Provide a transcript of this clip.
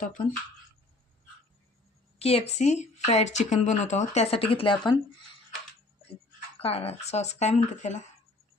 आपण KFC fried chicken बनवत आहोत. त्यासाठी घेतलं आपण काळा सॉस, काय म्हणतात त्याला?